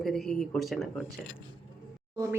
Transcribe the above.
দেখি কি করছে না করছে। তো আমি।